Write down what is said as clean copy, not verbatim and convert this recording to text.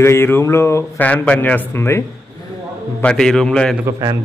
ఈ రూమ్లో ఫ్యాన్ పనిచేస్తుంది, బట్ ఈ రూమ్లో ఎందుకో ఫ్యాన్.